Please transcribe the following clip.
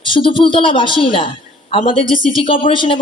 শুধু ফুলতলাবাসী না, আমাদের যে সিটি কর্পোরেশন।